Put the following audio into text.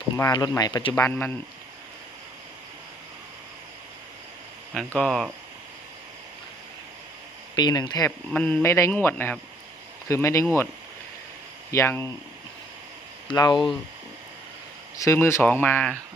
ผมว่ารถใหม่ปัจจุบันมันก็ ปีหนึ่งแทบมันไม่ได้งวดนะครับ คือไม่ได้งวด อย่าง เรา ซื้อมือสองมา